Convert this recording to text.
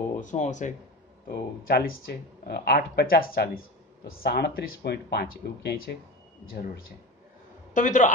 શું આવશે? તો 40 છે, 8 50 40, તો 37.5 એવું ક્યાંય છે? જરૂર છે. તો મિત્રો.